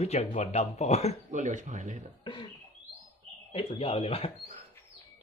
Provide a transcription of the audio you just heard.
รู้จักบอดดำเปล่า รวดเร็วชิบหายเลย ไอ้ยสุดยอดเลยว่ะ